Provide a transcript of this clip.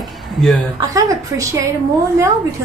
Yeah. I kind of appreciate it more now because.